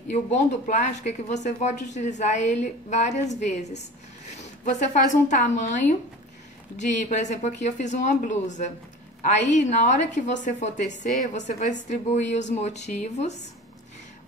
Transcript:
E o bom do plástico é que você pode utilizar ele várias vezes. Você faz um tamanho de, por exemplo, aqui eu fiz uma blusa. Aí, na hora que você for tecer, você vai distribuir os motivos.